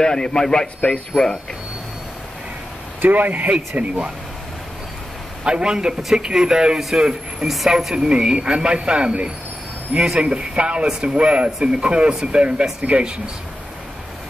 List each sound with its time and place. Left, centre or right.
0.0 s a man's voice: centre
3.0 s speech: right
5.4 s speech: right
7.4 s a man's voice: centre
7.9 s speech: centre
10.9 s a man's voice: centre
11.1 s speech: right